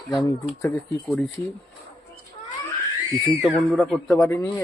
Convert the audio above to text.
যে আমি ইউটিউব থেকে কি করেছি। কিছুই তো বন্ধুরা করতে পারিনি।